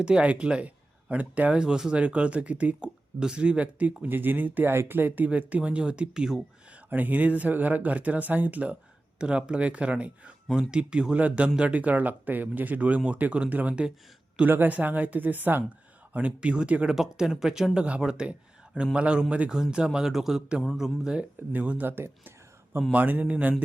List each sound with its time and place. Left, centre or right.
0.0 s speech: centre
6.9 s speech: right
16.9 s speech: centre
21.5 s speech: right